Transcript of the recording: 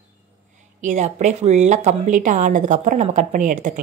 இதை அப்படியே ஃபுல்லாக கம்ப்ளீட்டாக ஆனதுக்கப்புறம் நம்ம கட் பண்ணி எடுத்துக்கலாம்.